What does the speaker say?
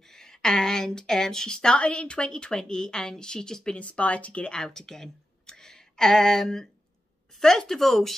And she started it in 2020 and she's just been inspired to get it out again. First of all,